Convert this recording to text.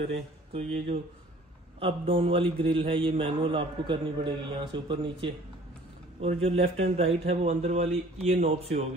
करें तो ये जो अप डाउन वाली ग्रिल है ये मैनुअल आपको करनी पड़ेगी यहाँ से ऊपर नीचे, और जो left and right है वो अंदर वाली ये नॉब से होगी।